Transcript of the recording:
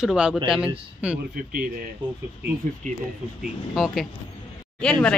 ಶುರುವಾಗುತ್ತೆ? I mean 450 ಇದೆ. 450. 250 ಇದೆ. 250. ಓಕೆ, ಏನು?